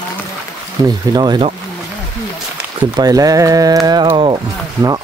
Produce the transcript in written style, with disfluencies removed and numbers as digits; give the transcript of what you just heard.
ນີ້ພີ່ນ້ອງເອີຍເນາະ ຂຶ້ນໄປແລ້ວເນາະ.